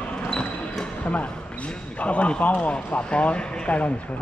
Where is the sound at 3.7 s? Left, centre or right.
Left.